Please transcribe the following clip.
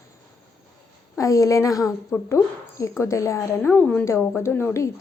ಆ ಎಲೆನ ಹಾಕ್ಬಿಟ್ಟು ಇಕ್ಕೋದೆಲೆ ಹಾರನ ಮುಂದೆ ಹೋಗೋದು ನೋಡಿ.